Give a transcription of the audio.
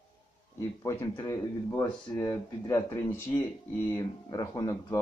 І потім відбулося підряд три нічиї і рахунок 2.